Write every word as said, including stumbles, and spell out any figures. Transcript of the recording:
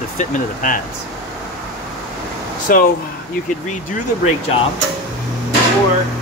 The fitment of the pads. So you could redo the brake job, or